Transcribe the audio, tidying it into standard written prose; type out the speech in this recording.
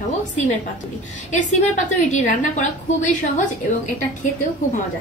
সিমের পাতুরি। এই সিমের পাতুরিটি রান্না করা খুবই সহজ এবং এটা খেতেও খুব মজা।